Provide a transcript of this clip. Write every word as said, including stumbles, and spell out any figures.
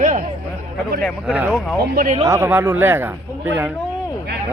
ถ้ารุ่นแรกมันก็ได้ลงเอา ผมบ่ได้ลง เอาคำว่ารุ่นแรกอ่ะเป็นหยัง ผมบ่ได้ลง